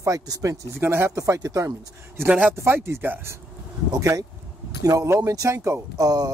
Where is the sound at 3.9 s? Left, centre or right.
Right.